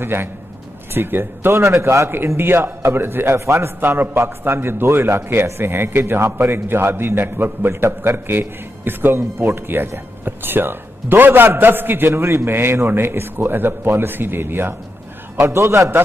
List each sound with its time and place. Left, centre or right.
0.0 s a man's voice: right
1.6 s a man's voice: right
2.1 s a man's voice: right
3.3 s a man's voice: right
3.8 s a man's voice: right
15.4 s a man's voice: right